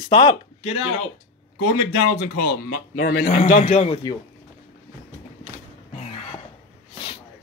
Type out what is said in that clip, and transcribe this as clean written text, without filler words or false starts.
Stop. Get out. Get out. Go to McDonald's and call him. Norman, I'm done dealing with you.